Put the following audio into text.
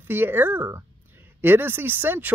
The error. It is essential.